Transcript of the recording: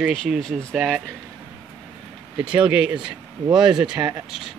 Issues is that the tailgate was attached.